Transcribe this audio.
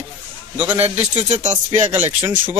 দোকানের অ্যাড্রেসটি হচ্ছে তাসফিয়া কালেকশন,